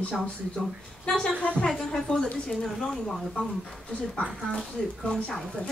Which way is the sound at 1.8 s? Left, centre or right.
Centre.